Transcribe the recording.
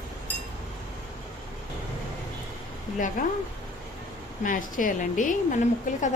ఇలాగా మ్యాష్ చేయాలండి. మన ముక్కలు కదా.